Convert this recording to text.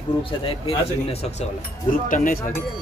Group छ दाइ, फेरि जिउन सक्छ होला। ग्रुप टन्नै छ कि।